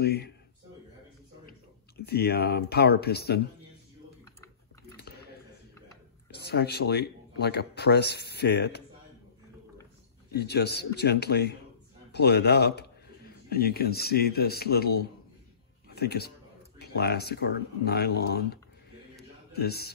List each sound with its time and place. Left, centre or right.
0.0 s speech: left
2.0 s speech: left
6.3 s speech: left
10.3 s a man's voice: left